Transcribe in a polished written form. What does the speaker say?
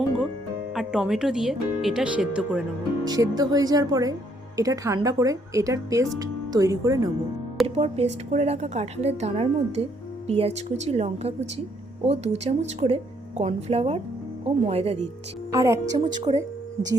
লবঙ্গ আর টমেটো দিয়ে এটা সেদ্ধ করে নেব। সেদ্ধ হয়ে যাওয়ার পরে এটা ঠান্ডা করে এটার পেস্ট তৈরি করে নেব। এরপর পেস্ট করে রাখা কাঁঠালের দানার মধ্যে পেঁয়াজ কুচি, লঙ্কা কুচি ও 2 চামচ করে কর্নফ্লাওয়ার ও ময়দা দিচ্ছি, আর 1 চামচ করে জিরে।